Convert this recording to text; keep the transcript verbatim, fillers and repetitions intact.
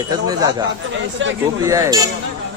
भेटत नाही जागा, खूप हे आहे.